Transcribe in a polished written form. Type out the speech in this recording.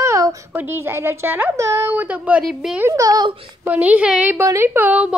What you say to shut up with the bunny bingo? Bunny hey, bunny bo.